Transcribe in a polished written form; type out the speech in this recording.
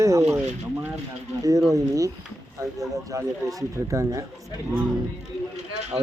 ஹீரோயினி அவங்க ஏதோ ஜாலியாக பேசிகிட்டு இருக்காங்க.